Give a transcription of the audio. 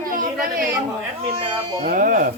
ทีนี้ก็จะเป็นของแอดมินนะครับผม เออ